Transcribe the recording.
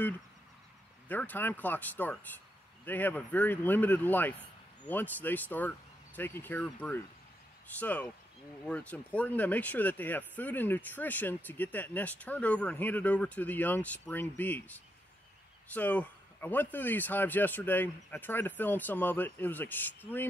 Their time clock starts. They have a very limited life once they start taking care of brood. So where it's important to make sure that they have food and nutrition to get that nest turned over and handed over to the young spring bees. So I went through these hives yesterday. I tried to film some of it. It was extremely